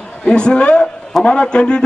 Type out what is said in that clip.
इसलिए हमारा कैंडिडेट।